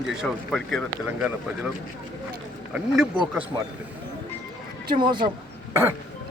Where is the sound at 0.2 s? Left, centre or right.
Centre.